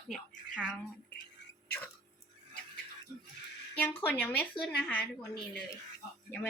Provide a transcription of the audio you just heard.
เนี่ยเท้าเหมือนกัน ยังขนยังไม่ขึ้นนะคะ ทุกคนนี่เลย ยังไม่